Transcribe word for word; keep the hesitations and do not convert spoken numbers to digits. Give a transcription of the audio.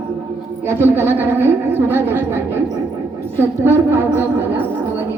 यातील कलाकार आहे सुधा देशपांडे. सत्वर पाव ग मला भवानी.